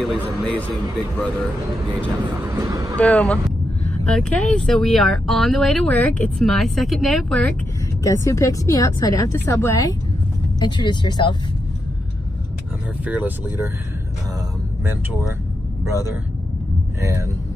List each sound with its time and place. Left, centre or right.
0.0 s speech: centre
2.4 s speech: centre
3.0 s speech: centre
13.0 s speech: centre
15.8 s speech: centre